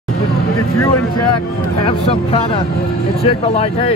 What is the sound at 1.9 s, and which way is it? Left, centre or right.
Speech, centre.